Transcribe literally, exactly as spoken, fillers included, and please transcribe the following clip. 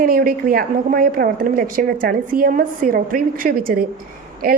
സേനയുടെ ക്രിയാത്മകമായ പ്രവർത്തനം ലക്ഷ്യം വെച്ചാണ് C M S zero three വിക്ഷേപിച്ചത്.